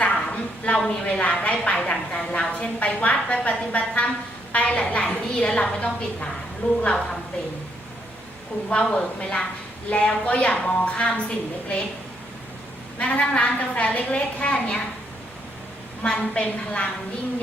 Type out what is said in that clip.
3เรามีเวลาได้ไปดั่งใจเรา เช่นไปวัดไปปฏิบัติธรรมไปหลาย ๆ ที่แล้วเราไม่ต้องปิดร้านลูกเราทำเป็น คุณว่า work ไหมล่ะ แล้วก็อย่ามองข้ามสิ่งเล็ก ๆ แม้กระทั่งร้านกาแฟเล็ก ๆ แค่เนี้ย มันเป็นพลังยิ่ง